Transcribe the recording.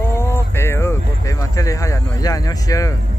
Pem, puag pem mas thiaj li haj yam nuam yaj nyob siab.